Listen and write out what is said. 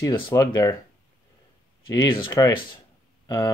See the slug there. Jesus Christ.